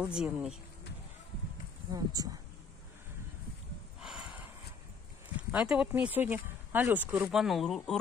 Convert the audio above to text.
Обалденный. Вот. А это вот мне сегодня Алешка рубанул.